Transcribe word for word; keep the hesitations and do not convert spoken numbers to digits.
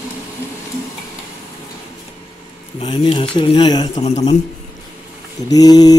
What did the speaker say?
Nah, ini hasilnya ya teman-teman. Jadi.